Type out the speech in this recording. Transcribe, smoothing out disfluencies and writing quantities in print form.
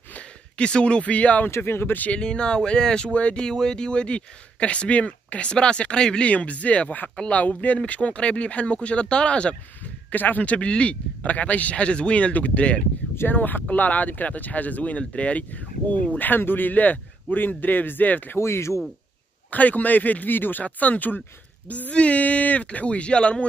كيسولوا فيا وانت فين غبرتي علينا وعلاش وادي وادي وادي. كنحس بهم، كنحس براسي قريب ليهم بزاف وحق الله. وبنادم كتكون قريب ليه بحال ما كنتش على الدرجة، كتعرف انت باللي راك عطيتي شي حاجة زوينة لدوك الدراري. وحتى أنا وحق الله العظيم كنعطي شي حاجة زوينة للدراري، والحمد لله ورينا الدراري بزاف د الحوايج. وخليكم معايا في هذا الفيديو باش غتصنتوا بزاف د الحوايج. يلا المهم.